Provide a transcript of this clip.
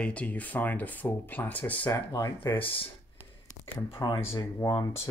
Do you find a full platter set like this, comprising 1, 2,